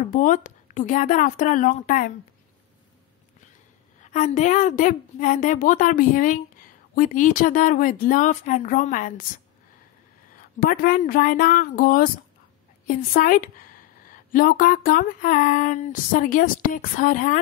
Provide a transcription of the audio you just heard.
Both together after a long time, and they both are behaving with each other with love and romance. But when Raina goes inside, Loka comes and Sergius takes her hand.